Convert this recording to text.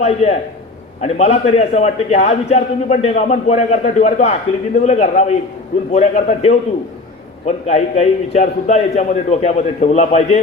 पाहिजे. आणि मला तरी असं वाटतं की हा विचार तुम्ही पण ठेवा. मन पोऱ्याकरता ठेवा, तो आकली दिन तुला घरना बाई, तू पोऱ्याकरता ठेव तू, पण काही काही विचार सुद्धा याच्यामध्ये डोक्यामध्ये ठेवला पाहिजे.